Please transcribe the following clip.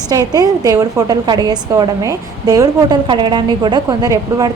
Next అయితే దేవుడి ఫోటోలు కడిగేసుకోవడమే. దేవుడి ఫోటోలు కడగడానికి కూడా కొందరు ఎప్పుడు పడితే